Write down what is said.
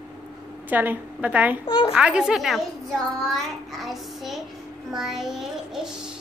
चलें बताएं, आगे से हटें आप।